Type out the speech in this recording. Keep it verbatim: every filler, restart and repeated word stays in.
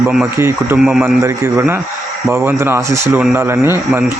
సుబ్బమ్మకి, కుటుంబం అందరికీ కూడా భగవంతుని ఆశీస్సులు ఉండాలని.